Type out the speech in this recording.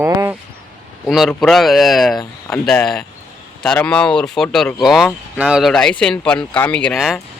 இன்னொரு புறா அந்த தரமாக ஒரு ஃபோட்டோ இருக்கும். நான் அதோட ஐசைன் காமிக்கிறேன்.